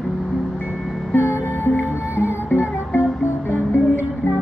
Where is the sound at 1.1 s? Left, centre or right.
Left.